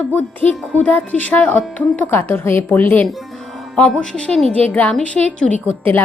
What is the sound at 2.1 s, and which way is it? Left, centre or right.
Speech, left.